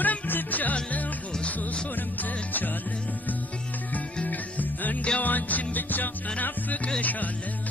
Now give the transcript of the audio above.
ትቻለሁ፣ ሱሱንም ትቻለሁ፣ እንዲያው አንቺን ብቻ እናፍቅሻለሁ።